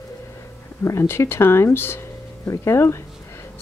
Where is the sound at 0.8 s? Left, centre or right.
Left.